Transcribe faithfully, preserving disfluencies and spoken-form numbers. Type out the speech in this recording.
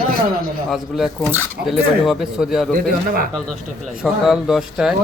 মাছগুলো এখন ডেলিভারি হবে সৌদি আরবে সকাল দশটায়।